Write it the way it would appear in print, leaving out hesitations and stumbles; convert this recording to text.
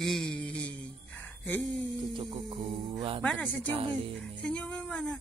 Cucuku ganteng Mana senyumnya? Sekali ini. Senyumnya mana?